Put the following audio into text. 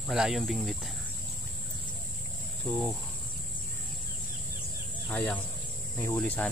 Wala yung bingwit. So sayang, may huli sana.